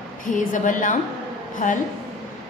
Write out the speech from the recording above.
फे ज़बर लाम फल।